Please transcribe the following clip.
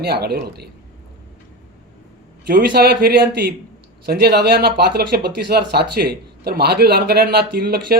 आघाडीवर होते. 24व्या फेरीअंती संजय जाधव यांना 5,32,700 तर महादेव जानकर यांना 3 लक्ष.